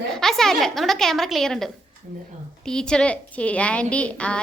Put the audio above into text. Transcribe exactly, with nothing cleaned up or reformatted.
ആ സാരില്ല, നമ്മുടെ ക്യാമറ ക്ലിയർ ഉണ്ട്. Teacher, aunty.